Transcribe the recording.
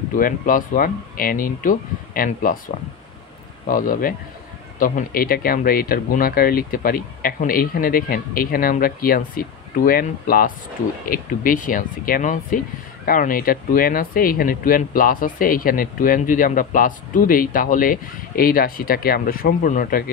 Two n plus one n into n plus one পাওয়া যাবে। তখন এইটাকে আমরা এটার গুণাকারে লিখতে পারি। এখন এইখানে দেখেন, এইখানে আমরা কি আনছি? Two N plus two, একটু বেশি আনছি। কেন আনছি? কারণ এটা টু এন আছে, এইখানে two N plus আছে। এইখানে টু এন যদি আমরা প্লাস টু দেই, তাহলে এই রাশিটাকে আমরা সম্পূর্ণটাকে